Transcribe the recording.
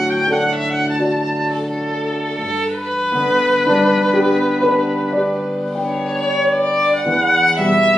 (no speech)